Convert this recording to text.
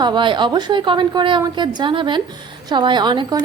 সবাই অবশ্যই কমেন্ট করে আমাকে জানাবেন। সবাই অনেক অনেক।